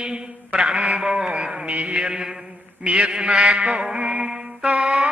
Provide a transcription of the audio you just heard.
ប្រាំងបងគ្មាន មានស្នេហ៍គុំត។